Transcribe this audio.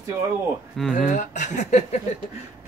Euro. Mhm.